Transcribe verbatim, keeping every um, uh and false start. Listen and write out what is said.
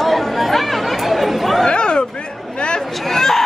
Oh, bitch. Nasty.